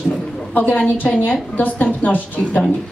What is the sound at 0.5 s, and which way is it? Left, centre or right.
A woman's voice, left.